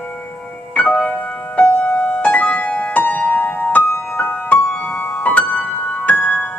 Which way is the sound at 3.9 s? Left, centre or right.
Left.